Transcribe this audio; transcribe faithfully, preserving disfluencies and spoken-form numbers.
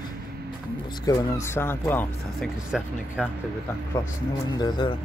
What's going on inside? Well, I think it's definitely Catholic with that cross in the window there.